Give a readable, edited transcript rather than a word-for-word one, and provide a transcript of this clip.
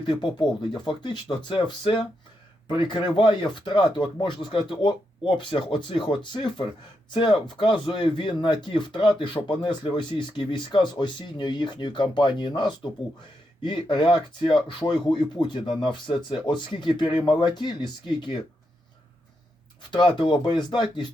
Поповнення. Фактично, це все прикриває втрати. От можна сказати, обсяг оцих от цифр, це вказує він на ті втрати, що понесли російські війська з осінньої їхньої кампанії наступу, і реакція Шойгу і Путіна на все це. От скільки перемолотили, скільки втратило боєздатність.